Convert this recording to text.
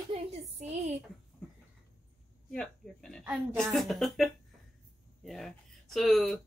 To see. Yep, you're finished. I'm done. Yeah. So.